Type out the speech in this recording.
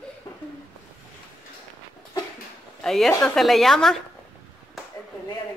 Ahí esto se le llama. El pelea de